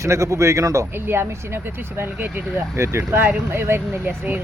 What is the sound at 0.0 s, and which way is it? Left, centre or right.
Speech, right.